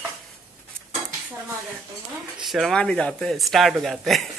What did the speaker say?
शर्मा जाते हैं। शर्मा नहीं जाते, स्टार्ट हो जाते हैं।